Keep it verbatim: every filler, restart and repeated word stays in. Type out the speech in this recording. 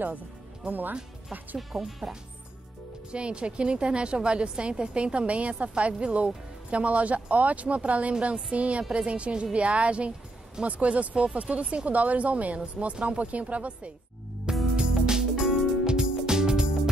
Vamos lá? Partiu compras! Gente, aqui no International Value Center tem também essa Five Below, que é uma loja ótima para lembrancinha, presentinho de viagem, umas coisas fofas, tudo cinco dólares ou menos. Vou mostrar um pouquinho para vocês.